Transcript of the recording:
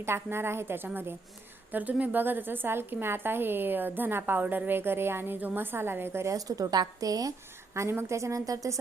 टाकणार आहे त्याच्यामध्ये. तर तुम्ही बघतच असाल की मी आता हे धना पावडर वगैरे आणि जो मसाला वगैरे असतो तो टाकते आणि मग त्याच्यानंतर ते.